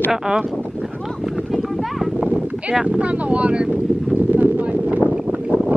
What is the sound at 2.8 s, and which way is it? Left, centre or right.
Speech, right.